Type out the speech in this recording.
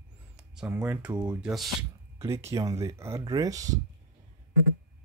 So I'm going to just click here on the address.